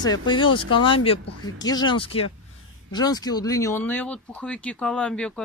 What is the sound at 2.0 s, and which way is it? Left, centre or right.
Speech, left.